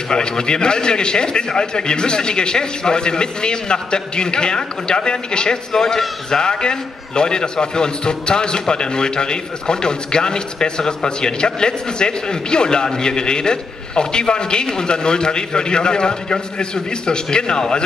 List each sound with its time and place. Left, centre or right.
0.1 s a man's voice: left
5.7 s a man's voice: centre